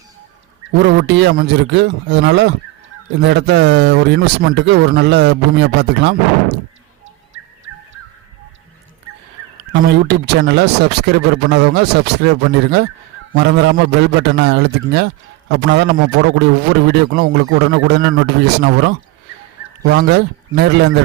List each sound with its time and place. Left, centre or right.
0.8 s speech: right
9.8 s speech: right